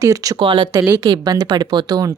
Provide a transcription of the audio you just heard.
తీర్చుకోవాలో తెలియక ఇబ్బంది పడిపోతూ ఉంటారు.